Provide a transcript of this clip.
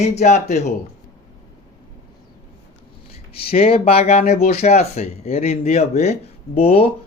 যাতে হো। সে বাগানে বসে আছে, এর হিন্দি হবে বো।